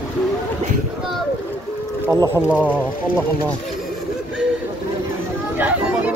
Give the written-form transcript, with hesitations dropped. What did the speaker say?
Allah Allah, Allah Allah.